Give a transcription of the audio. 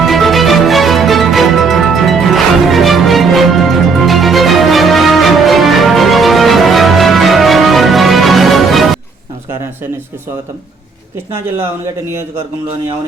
నమస్కారం, ఎస్ఎన్ఎస్కి స్వాగతం. కృష్ణా జిల్లా అవనిగడ్డ నియోజకవర్గంలోని.